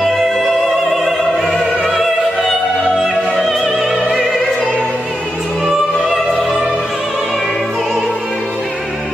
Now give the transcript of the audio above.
(no speech)